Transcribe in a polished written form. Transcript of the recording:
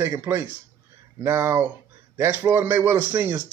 Taking place. Now, that's Floyd Mayweather Sr.